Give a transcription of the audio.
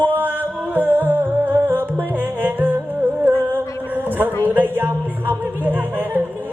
วง แม่ ช่างระยำคำแก่